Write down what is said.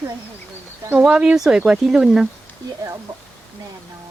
หนูว่าวิวสวยกว่าที่ลุนนะ แน่นอน